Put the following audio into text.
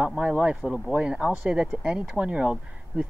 My life, little boy, and I'll say that to any 20-year-old who